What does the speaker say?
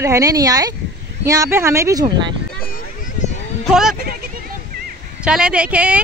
रहने नहीं आए, यहाँ पे हमें भी झूलना है। चले देखें।